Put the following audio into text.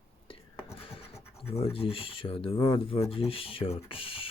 22, 23.